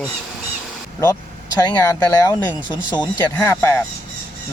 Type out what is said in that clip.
รถใช้งานไปแล้ว 100758